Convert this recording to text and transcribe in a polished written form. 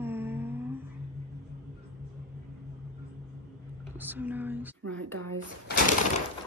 Aww. That's so nice. Right, guys.